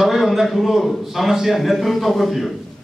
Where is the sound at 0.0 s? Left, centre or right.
Centre.